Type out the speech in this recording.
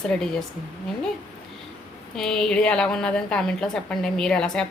Ready చేసుకున్నాను అండి. ఇది ఎలా ఉన్నదని కామెంట్లో చెప్పండి. మీరు ఎలా చేస్తారు?